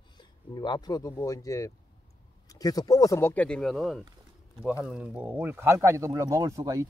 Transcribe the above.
앞으로도 뭐 이제 계속 뽑아서 먹게 되면은 뭐 한 뭐 올 가을까지도 물론 먹을 수가.